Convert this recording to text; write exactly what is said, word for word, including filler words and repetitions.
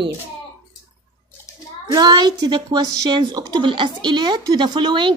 Write the questions، اكتب الأسئلة، to the following.